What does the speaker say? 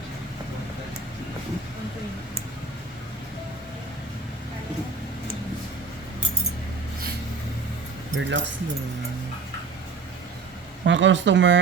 Relax lang. Mga customer.